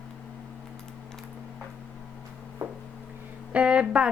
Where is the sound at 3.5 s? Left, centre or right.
Centre.